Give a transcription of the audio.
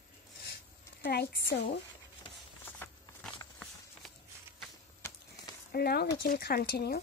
Like so. And now we can continue.